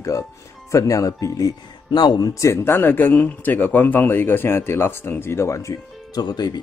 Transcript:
个分量的比例。那我们简单的跟这个官方的一个现在 Deluxe 等级的玩具做个对比。